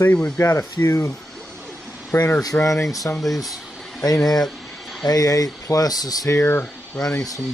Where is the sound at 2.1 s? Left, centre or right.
Left.